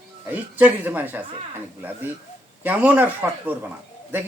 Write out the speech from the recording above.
ইচ্ছাকৃত মানুষ আছে খানিকগুলা দি কেমন আর শর্ট করবে না। দেখি।